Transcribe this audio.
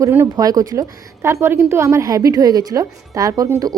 পরিমাণে ভয় করছিল। তারপরে কিন্তু আমার হ্যাবিট হয়ে গেছিলো। তারপর কিন্তু।